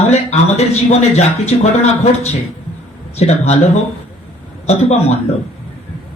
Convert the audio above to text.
তাহলে আমাদের জীবনে যা কিছু ঘটনা ঘটছে, সেটা ভালো হোক অথবা মন্দ।